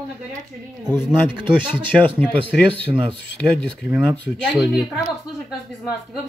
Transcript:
Узнать, кто сейчас непосредственно осуществляет дискриминацию человека. Я не имею права обслуживать вас без маски. Вы